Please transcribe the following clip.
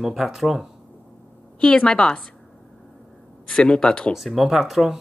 Mon patron. He is my boss. C'est mon patron. C'est mon patron.